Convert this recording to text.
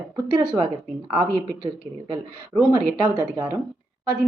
புத்திர சுவாகத்தின் ஆவியை பெற்றிருக்கிறீர்கள். ரோமர் 8வது அதிகாரம்.